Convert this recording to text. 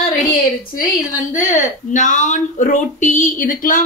Ready ஆயிருச்சு. இது வந்து நான், ரோட்டி இதுக்கெல்லாம்.